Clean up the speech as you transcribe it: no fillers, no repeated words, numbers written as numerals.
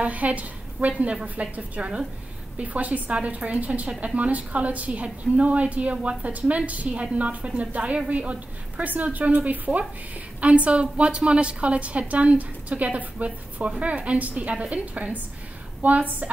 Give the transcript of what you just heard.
Had written a reflective journal. Before she started her internship at Monash College, she had no idea what that meant. She had not written a diary or personal journal before. And so what Monash College had done together with for her and the other interns was